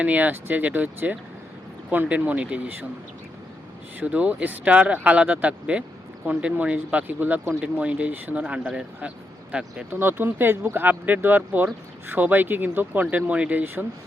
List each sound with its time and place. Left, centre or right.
0.0 s speech: centre
4.0 s speech: centre